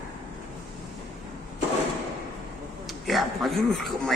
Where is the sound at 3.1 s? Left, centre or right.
Centre.